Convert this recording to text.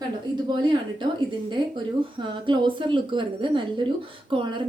കണ്ടോ, ഇതുപോലെയാണ് കേട്ടോ ഇതിന്റെ ഒരു ക്ലോസർ ലുക്ക് വരുന്നത്. നല്ലൊരു കോളർ.